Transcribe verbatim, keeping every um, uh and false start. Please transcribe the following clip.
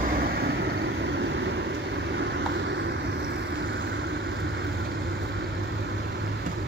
(no speech)